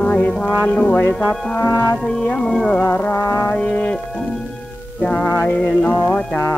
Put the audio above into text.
ให้ทานด้วยศรัทธาเสียเมื่อไร ใจหนอใจ